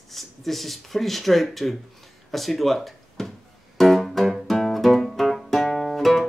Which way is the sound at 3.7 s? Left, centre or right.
Centre.